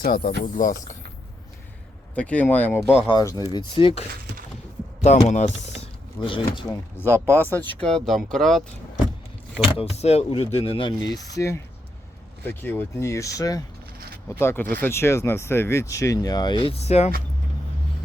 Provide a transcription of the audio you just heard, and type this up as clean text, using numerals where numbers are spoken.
Будь ласка. Такий маємо багажний відсік. Там у нас лежить вон запасочка, домкрат. Тобто все у людини на місці. Такі от ніші. Отак от височезно все відчиняється.